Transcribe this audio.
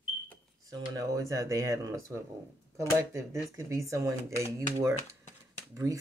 Someone that always have their head on a swivel. Collective, this could be someone that you were briefly.